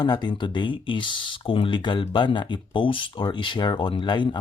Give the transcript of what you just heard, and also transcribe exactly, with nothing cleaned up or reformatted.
Natin today is kung legal ba na i-post or i-share online.